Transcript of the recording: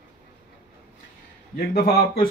ये एक दफ़ा आपको।